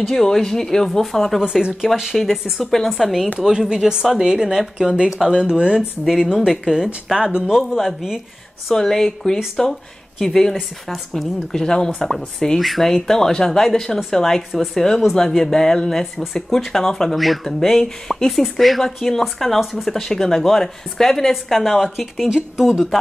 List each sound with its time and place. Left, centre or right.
0.1 s speech: centre
1.4 s speech: right
2.6 s a woman's voice: centre
3.4 s speech: centre
6.0 s a woman's voice: centre
8.6 s a woman's voice: centre
11.5 s a woman's voice: centre